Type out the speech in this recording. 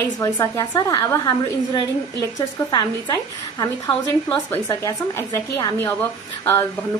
भइसकेको छ र अब हाम्रो इन्जिनियरिङ लेक्चर्सको फ्यामिली चाहिँ हामी 1000+ भइसकेका छौँ। एक्ज्याक्टली हामी अब भन्नु।